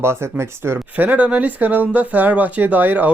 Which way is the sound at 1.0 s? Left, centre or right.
Right.